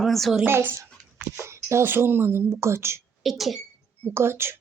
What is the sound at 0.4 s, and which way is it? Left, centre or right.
A child's voice, right.